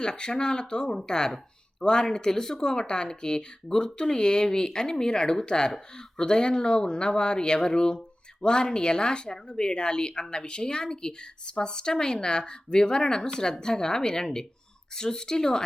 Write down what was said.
లక్షణాలతో ఉంటారు. వారిని తెలుసుకోవటానికి గుర్తులు ఏవి అని మీరు అడుగుతారు. హృదయంలో ఉన్నవారు ఎవరు? వారిని ఎలా శరణు వేడాలి అన్న విషయానికి స్పష్టమైన వివరణను శ్రద్ధగా వినండి. సృష్టిలో.